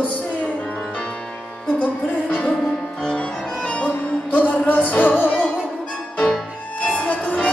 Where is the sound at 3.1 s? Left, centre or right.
Left.